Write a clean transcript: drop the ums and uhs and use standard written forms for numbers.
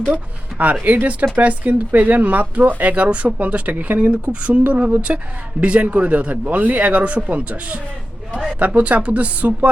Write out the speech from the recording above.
আর এই ড্রেসটার প্রাইস কিন্তু পেয়ে যান মাত্র 1150 টাকা। এখানে কিন্তু খুব সুন্দরভাবে হচ্ছে ডিজাইন করে দেওয়া থাকবে, অনলি 1150। তারপর হচ্ছে আপুদের সুপার।